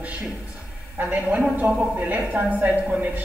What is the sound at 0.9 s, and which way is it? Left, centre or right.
A woman's voice, right.